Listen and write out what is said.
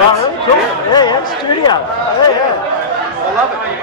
Oh, really? Cool. Yeah, studio. Yeah. I love it.